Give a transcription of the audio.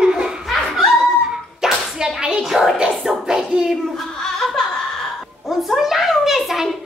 Das wird eine gute Suppe geben. Und solange es ein